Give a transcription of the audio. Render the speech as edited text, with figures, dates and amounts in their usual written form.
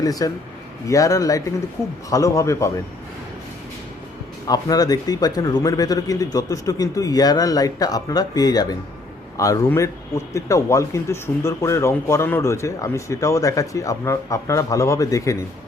Ventilation, air and লাইটটা কিন্তু খুব ভালোভাবে পাবেন। আপনারা দেখতেই পাচ্ছেন রুমের ভেতরে কিন্তু যথেষ্ট কিন্তু এয়ার অ্যান্ড লাইটটা আপনারা পেয়ে যাবেন। আর রুমের প্রত্যেকটা ওয়াল কিন্তু সুন্দর করে রং করানো রয়েছে, আমি সেটাও দেখাচ্ছি, আপনারা ভালোভাবে দেখে নিন।